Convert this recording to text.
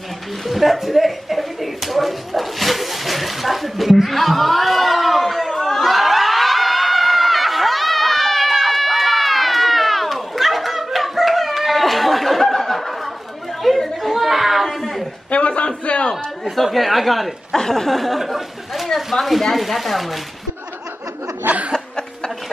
Not today. Everything is orange stuff. That's the thing. It was on sale. It's okay. I got it. I think that's mommy and daddy got that one.